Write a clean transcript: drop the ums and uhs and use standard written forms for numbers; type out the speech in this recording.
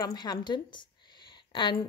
From Hamptons, and